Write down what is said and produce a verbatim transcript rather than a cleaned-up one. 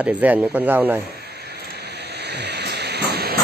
Để rèn những con dao này.